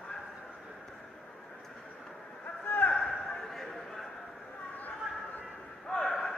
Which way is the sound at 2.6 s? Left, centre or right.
Left.